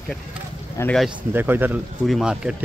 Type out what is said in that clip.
And guys देखो इधर पूरी मार्केट।